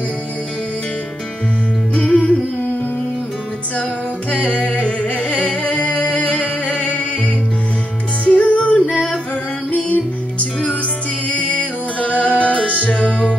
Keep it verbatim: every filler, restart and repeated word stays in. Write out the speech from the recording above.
Mm, it's okay. 'Cause you never mean to steal the show.